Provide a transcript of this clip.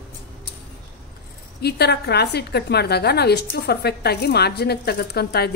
ಈ ತರ cross it cut ಮಾಡಿದಾಗ ನಾವು ಎಷ್ಟು ಪರ್ಫೆಕ್ಟ್ ಆಗಿ ಮಾರ್ಜಿನ್ ತೆಗೆದ್ಕೊಂತ.